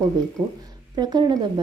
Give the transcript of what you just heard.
ಬೇಕು. ಪ್ರಕರಣದ.